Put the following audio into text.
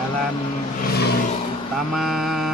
Jalan utama.